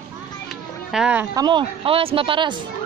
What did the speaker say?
Nah, kamu awas Mbak Paras.